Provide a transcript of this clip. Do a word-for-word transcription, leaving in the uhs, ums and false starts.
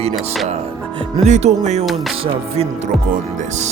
Minasan, nandito ngayon sa Ventro Condes.